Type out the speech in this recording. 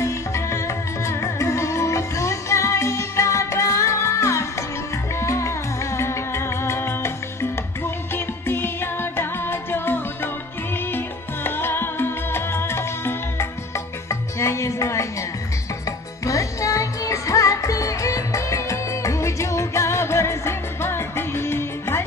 Putusnya ikatan cinta, mungkin tiada jodoh kita. Nyanyi semuanya. Menangis hati ini, ku juga bersimpati.